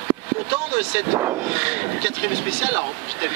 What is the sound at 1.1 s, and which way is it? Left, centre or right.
Speech, right.